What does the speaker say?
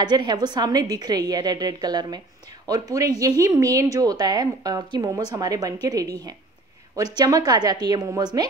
गाजर है वो सामने दिख रही है red red colour में। और पूरे यही मेन जो होता है कि मोमोज हमारे बन के रेडी हैं और चमक आ जाती है मोमोज में।